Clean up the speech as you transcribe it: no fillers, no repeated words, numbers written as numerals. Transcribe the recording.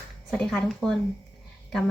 สวัสดีค่ะทุกคน กลับมา